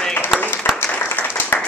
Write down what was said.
Thank you.